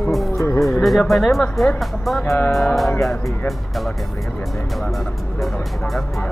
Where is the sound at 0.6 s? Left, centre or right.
Centre.